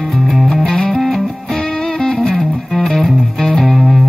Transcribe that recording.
(no speech)